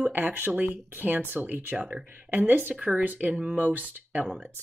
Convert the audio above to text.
Actually cancel each other, and this occurs in most elements.